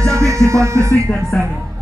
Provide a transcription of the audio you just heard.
Victory fans to sing them song.